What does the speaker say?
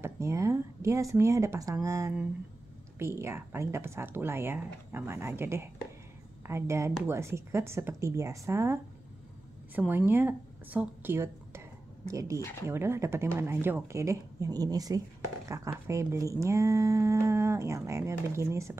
Dapatnya dia sebenarnya ada pasangan, tapi ya paling dapat satu lah ya, aman aja deh. Ada dua secret seperti biasa, semuanya so cute. Jadi ya udahlah, dapetnya mana aja oke deh. Yang ini sih KKV belinya, yang lainnya begini.